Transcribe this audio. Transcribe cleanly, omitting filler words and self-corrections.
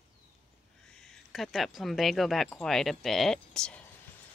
Cut that plumbago back quite a bit.